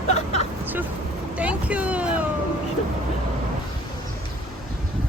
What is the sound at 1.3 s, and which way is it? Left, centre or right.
Speech, centre.